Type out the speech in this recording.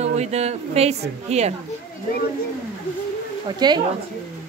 With the face here. Okay?